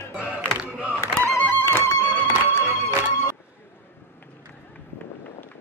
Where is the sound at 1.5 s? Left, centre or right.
Left.